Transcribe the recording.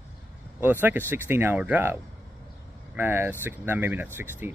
Well, it's like a 16-hour job. Maybe not 16.